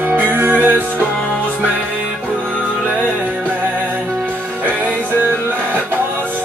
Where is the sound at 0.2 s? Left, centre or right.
Right.